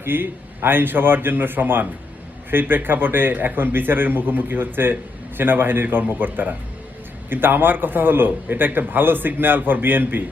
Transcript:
কি আইন সবার জন্য সমান, সেই প্রেক্ষাপটে এখন বিচারের মুখোমুখি হচ্ছে সেনাবাহিনীর কর্মকর্তারা। কিন্তু আমার কথা হলো, এটা একটা ভালো signal for BNP.